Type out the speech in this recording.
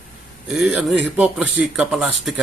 Eh, ano eh, hypocrisy, kapalastika.